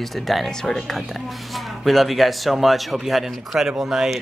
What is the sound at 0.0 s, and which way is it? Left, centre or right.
Speech, centre.